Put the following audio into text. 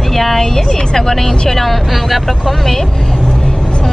E aí é isso, agora a gente olhar um lugar pra comer. São